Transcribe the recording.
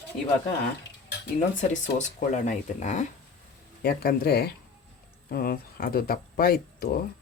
ಇವಾಗ ಇನ್ನೊಂದು ಸರಿ ಸೋಸ್ಕೊಳ್ಳೋಣ ಇದನ್ನು, ಯಾಕಂದರೆ ಅದು ದಪ್ಪ ಇತ್ತು.